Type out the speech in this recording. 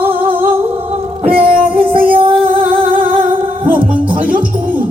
แรงสยาม พวกมึงทรยศกู